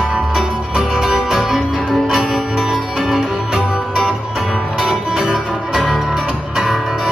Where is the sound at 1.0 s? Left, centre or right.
Centre.